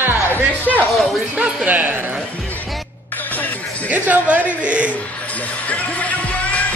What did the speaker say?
Man, shut up, Rich. Stop that. Get your money, bitch.